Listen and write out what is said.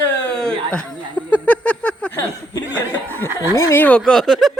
ഇനി നീ പൊക്കോ.